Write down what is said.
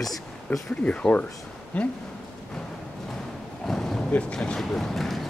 It's a pretty good horse. It's kind of good.